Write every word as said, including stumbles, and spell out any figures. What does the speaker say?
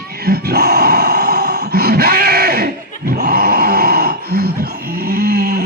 రా, రా, రా.